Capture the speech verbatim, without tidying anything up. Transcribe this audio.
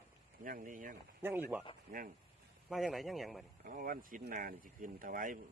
ยังนี่ยัง ยังอีกบ่ ยัง มาอย่างไรยังหยังบัดนี้ เอาวันศีลนานี่สิขึ้นถวาย